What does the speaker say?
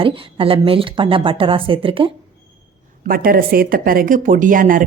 நல்லா மெல்ட் பண்ண பட்டராக சேர்த்துருக்கேன். பட்டரை சேர்த்த பிறகு பொடியாக.